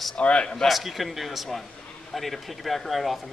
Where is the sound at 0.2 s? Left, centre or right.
Left.